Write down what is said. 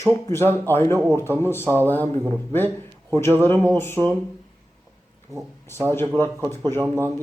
Çok güzel aile ortamı sağlayan bir grup ve hocalarım olsun, sadece Burak Hatip hocamdan değil.